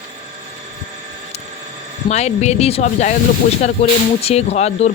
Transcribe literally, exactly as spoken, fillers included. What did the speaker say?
মায়ের বেদি সব জায়গাগুলো পরিষ্কার করে মুছে ঘর দোর।